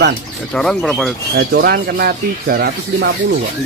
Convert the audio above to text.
Gacoran berapa? Gacoran kena 350 Pak.